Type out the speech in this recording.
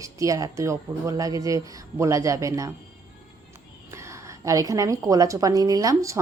আর এতই অপূর্ব লাগে যে বলা যাবে না। আর এখানে আমি কলা চোপা নিয়ে নিলাম।